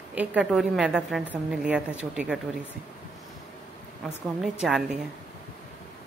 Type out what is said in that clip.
एक कटोरी मैदा फ्रेंड्स हमने लिया था छोटी कटोरी से, उसको हमने चाल लिया।